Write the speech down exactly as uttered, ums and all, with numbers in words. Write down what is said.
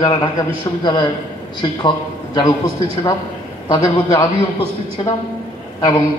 যারা ঢাকা বিশ্ববিদ্যালয়ের শিক্ষক যারা উপস্থিত ছিলাম, তাদের মধ্যে আমিও উপস্থিত ছিলাম এবং।